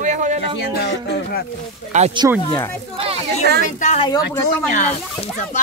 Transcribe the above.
Achuña. Aquí ventaja yo porque toman.